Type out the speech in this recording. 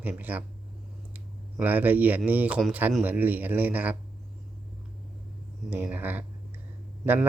เห็นไหมครับ รายละเอียดนี่คมชัดเหมือนเหรียญเลยนะครับ นี่นะฮะ ด้าน